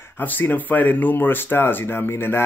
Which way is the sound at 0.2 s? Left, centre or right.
Left.